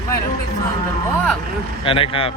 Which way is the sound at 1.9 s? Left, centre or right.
Centre.